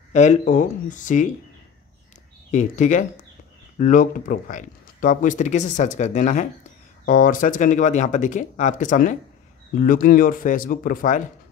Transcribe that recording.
LOCE, ठीक है, locked profile. तो आपको इस तरीके से सर्च कर देना है और सर्च करने के बाद यहाँ पर देखिए आपके सामने looking your Facebook profile.